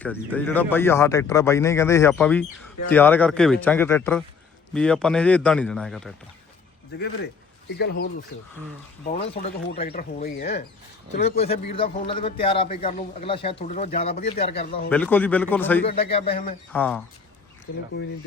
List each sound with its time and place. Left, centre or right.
0.0 s a man's voice: centre
7.8 s speech: left
9.0 s a man's voice: centre
14.8 s a man's voice: centre
15.9 s a man's voice: centre
16.7 s a man's voice: centre
17.7 s speech: left